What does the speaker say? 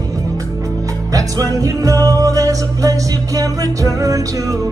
That's when you know there's a place you can return to.